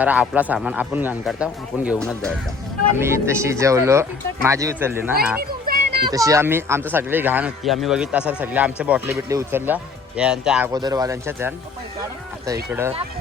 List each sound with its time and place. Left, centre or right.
0.0 s speech: centre
3.0 s speech: centre
5.4 s a sound: right
6.1 s speech: centre